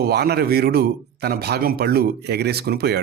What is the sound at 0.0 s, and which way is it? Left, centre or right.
Speech, right.